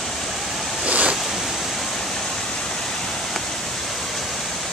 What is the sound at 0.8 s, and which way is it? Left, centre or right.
Waves, right.